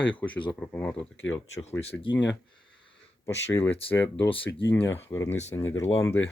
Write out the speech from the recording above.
Хочу запропонувати такі от чохли сидіння. Пошили. Це до сидіння виробництва Нідерланди.